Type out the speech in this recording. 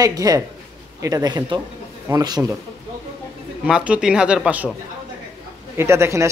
ঘের, এটা দেখেন তো অনেক সুন্দর, মাত্র 3500। এটা দেখেন।